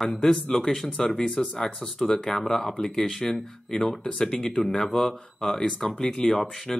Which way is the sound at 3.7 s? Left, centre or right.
Centre.